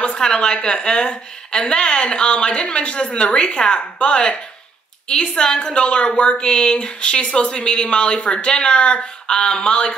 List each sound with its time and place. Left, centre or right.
0.0 s speech: left